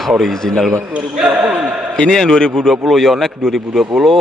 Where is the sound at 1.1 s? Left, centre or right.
Right.